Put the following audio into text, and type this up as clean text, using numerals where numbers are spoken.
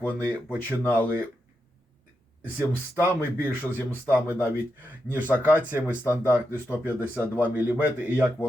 Вони починали зі мстами, більше зі мстами навіть, ніж з акаціями, стандарти 152 мм, і як